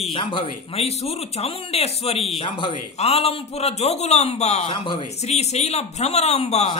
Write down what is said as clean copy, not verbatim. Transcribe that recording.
Shambhavi. Mysuru Chamundeshwari Shambhavi. Alampura Jogulamba Shambhavi. Srisaila Bhramaramba.